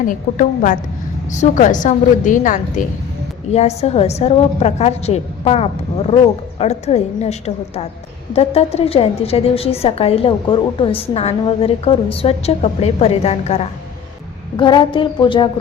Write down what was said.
कुटुंबात सुख समृद्धी नांदते. यासह सर्व प्रकारचे पाप, रोग, अडथळे नष्ट होतात. दत्तात्रय जयंतीच्या दिवशी सकाळी लवकर उठून स्नान वगैरे करून स्वच्छ कपडे परिधान करा. घरातील पूजा.